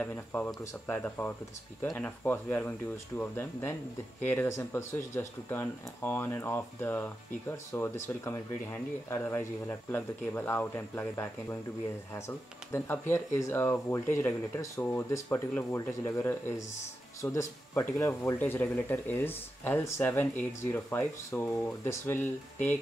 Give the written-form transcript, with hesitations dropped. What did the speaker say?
Have enough power to supply the power to the speaker, and of course we are going to use two of them. Then here is a simple switch just to turn on and off the speaker, so this will come in pretty handy. Otherwise you will have to plug the cable out and plug it back in, going to be a hassle. Then up here is a voltage regulator. So this particular voltage regulator is L7805. So this will take